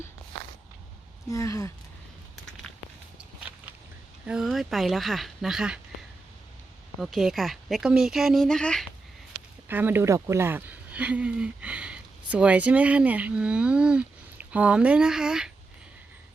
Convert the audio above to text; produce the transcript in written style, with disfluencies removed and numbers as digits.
เนี่ยค่ะ เอ้ยไปแล้วค่ะนะคะ โอเคค่ะ แล้วก็มีแค่นี้นะคะ พามาดูดอกกุหลาบ สวยใช่ไหมคะเนี่ยหอมด้วยนะคะ